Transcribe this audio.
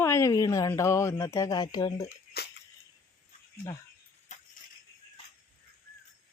വാഴ വീണ് കണ്ടോ ഇന്നത്തെ കാറ്റ് കൊണ്ട്. കണ്ടോ?